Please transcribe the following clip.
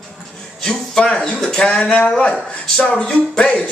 You fine, you the kind I like. Shawty, you bad.